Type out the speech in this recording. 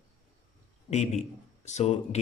dB. So